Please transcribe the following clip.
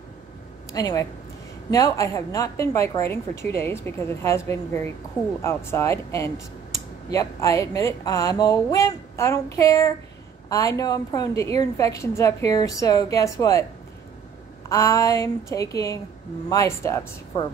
Anyway, no, I have not been bike riding for 2 days because it has been very cool outside, and yep, I admit it, I'm a wimp. I don't care. I know I'm prone to ear infections up here, so guess what? I'm taking my steps for